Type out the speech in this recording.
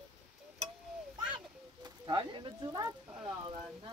به جومت.